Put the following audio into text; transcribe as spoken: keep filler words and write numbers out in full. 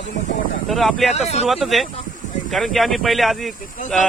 तर आपली आता सुरुवातच आहे, कारण की आम्ही पहिले आधी.